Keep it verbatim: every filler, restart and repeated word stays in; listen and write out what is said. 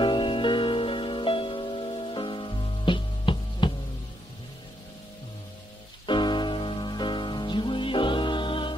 You were young.